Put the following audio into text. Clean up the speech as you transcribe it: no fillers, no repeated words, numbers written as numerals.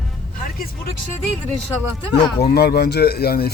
Herkes buradaki şey değildir inşallah, değil mi? Yok, onlar bence yani.